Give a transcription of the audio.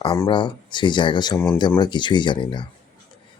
আমরা সেই জায়গা সম্বন্ধে আমরা কিছুই জানি না।